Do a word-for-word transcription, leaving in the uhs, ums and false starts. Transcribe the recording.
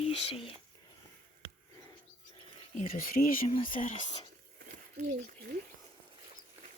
Є. І розріжемо зараз.